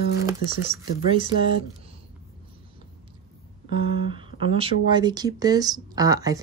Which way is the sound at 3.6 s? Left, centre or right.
Centre.